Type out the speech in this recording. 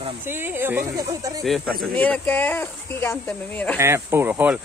Sí, sí, está cerquita. Mira qué gigante me mira. Puro hall.